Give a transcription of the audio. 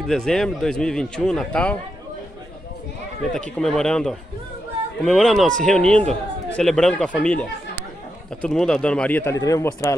De dezembro de 2021, Natal. A gente tá aqui comemorando. Comemorando não, se reunindo, celebrando com a família. Tá todo mundo, a Dona Maria tá ali também, vou mostrar.